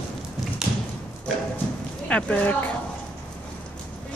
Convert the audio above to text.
Epic.